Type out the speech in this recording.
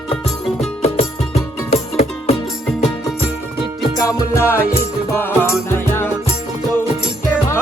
ইট কামলা ইট বানাইয়া চৌদিকে।